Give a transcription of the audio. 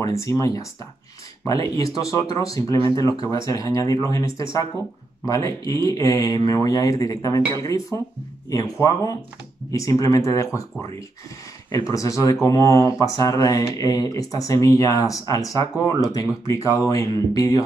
Encima y ya está, ¿vale? Y estos otros simplemente lo que voy a hacer es añadirlos en este saco, ¿vale? Y me voy a ir directamente al grifo y enjuago y simplemente dejo escurrir. El proceso de cómo pasar estas semillas al saco lo tengo explicado en vídeos.